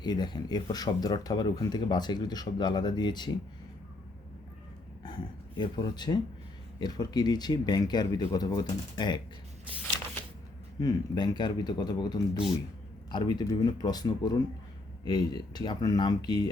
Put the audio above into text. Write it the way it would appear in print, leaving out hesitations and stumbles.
এই দেখেন, এরপর শব্দের অর্থ আবার ওখান থেকে বাছাইকৃত শব্দ আলাদা দিয়েছি। হ্যাঁ, এরপর কি দিয়েছি, ব্যাংকে আরবিতে কথোপকথন 1, ব্যাংকে আরবিতে কথোপকথন 2, আরবিতে বিভিন্ন প্রশ্ন করুন। এই যে ঠিক আপনার নাম কি,